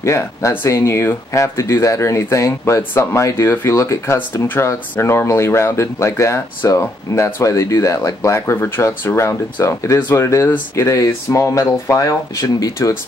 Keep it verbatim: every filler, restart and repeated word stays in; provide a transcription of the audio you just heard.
Yeah, not saying you have to do that or anything, but it's something I do. If you look at custom trucks, they're normally rounded like that, so and that's why they do that. Like Black River trucks are rounded. So it is what it is. Get a small metal file. It shouldn't be too expensive.